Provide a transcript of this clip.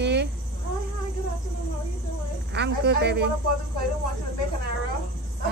Hi, good afternoon. How are you doing? I'm good, baby. I didn't want to bother you 'cause I don't want you to make an error.